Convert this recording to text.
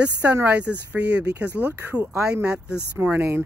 This sunrise is for you because look who I met this morning.